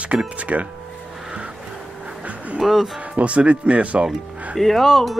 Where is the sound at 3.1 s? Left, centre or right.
Right.